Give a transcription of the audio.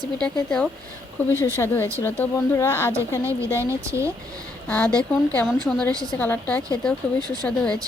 রেসিপিটা খেতেও খুবই সুস্বাদু হয়েছিল। তো বন্ধুরা, আজ এখানেই বিদায় নিচ্ছি। দেখুন কেমন সুন্দর এসেছে কালারটা, খেতেও খুবই সুস্বাদু হয়েছে।